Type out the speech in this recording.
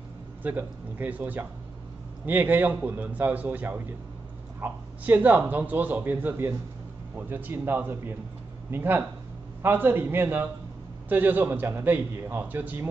这个你可以缩小，你也可以用滚轮稍微缩小一点。好，现在我们从左手边这边，我就进到这边，您看它这里面呢，这就是我们讲的类别哈，就积木。